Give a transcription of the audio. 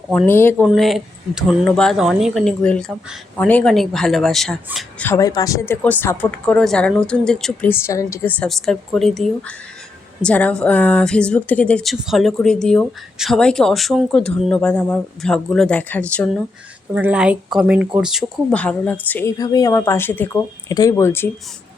অনেক অনেক ধন্যবাদ, অনেক অনেক welcome, অনেক অনেক ভালোবাসা। সবাই পাশে থেকো, সাপোর্ট করো। যারা নতুন দেখছো প্লিজ চ্যানেলটিকে সাবস্ক্রাইব করে দিও, যারা ফেসবুক থেকে দেখছো ফলো করে দিও। সবাইকে অসংখ্য ধন্যবাদ আমার ভ্লগগুলো দেখার জন্য। তোমরা লাইক কমেন্ট করছো, খুব ভালো লাগছে। এইভাবেই আমার পাশে থেকো, এটাই বলছি।